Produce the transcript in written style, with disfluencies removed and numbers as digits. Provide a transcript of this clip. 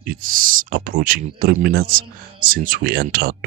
It's approaching 3 minutes since we entered.